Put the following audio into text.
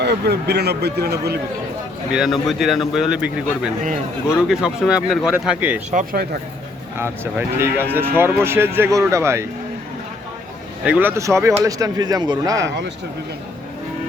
92 93 হলে বিক্রি। 92 93 হলে বিক্রি করবেন। গরু কি সবসময় আপনার ঘরে থাকে? সব সময় থাকে। আচ্ছা ভাই, ঠিক আছে। সর্বশেষ যে গরুটা ভাই, এগুলো তো সবই হলস্টাইন ফ্রিজিয়ান গরু না? Holstein Friesian.